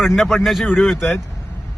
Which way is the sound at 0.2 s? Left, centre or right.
Centre.